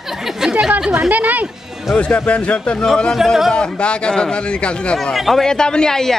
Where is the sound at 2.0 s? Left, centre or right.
Left.